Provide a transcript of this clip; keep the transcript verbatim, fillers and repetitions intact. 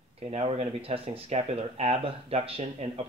Okay, now we're gonna be testing scapular abduction and